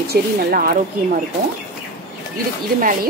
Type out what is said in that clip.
செடி நல்லா ஆரோக்கியமாக இருக்கும். இது மேலேயும்.